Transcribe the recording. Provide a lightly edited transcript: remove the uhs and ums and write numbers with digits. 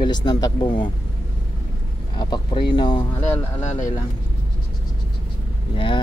Bilis ng takbo mo. Apak preno, alalay lang. Yan.